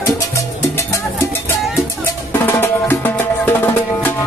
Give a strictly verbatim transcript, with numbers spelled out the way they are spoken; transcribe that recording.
(no speech)